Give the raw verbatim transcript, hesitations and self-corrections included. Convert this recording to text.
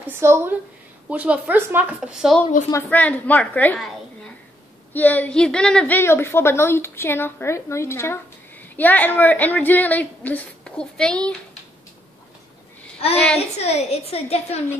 Episode, which is my first Minecraft episode with my friend Mark, right? Hi, yeah. Yeah, he's been in a video before, but no YouTube channel, right? No YouTube No. channel. Yeah, and we're and we're doing like this cool thingy. And Uh, it's a it's a Death Run.